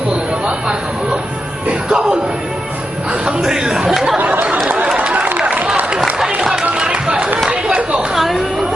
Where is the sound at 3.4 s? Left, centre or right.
Centre.